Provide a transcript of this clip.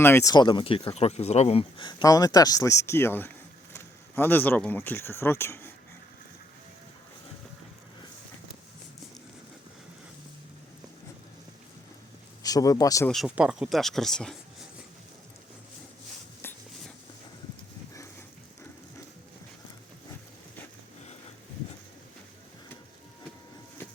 Навіть сходами кілька кроків зробимо. Та вони теж слизькі, але зробимо кілька кроків. Щоб ви бачили, що в парку теж краса.